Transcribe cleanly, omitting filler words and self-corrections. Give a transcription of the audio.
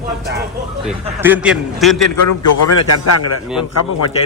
ตื่นเต้นตื่นเต้นก็นุ่มโจก็ไม่อาจารย์สร้างกันแหละครับหัวใจ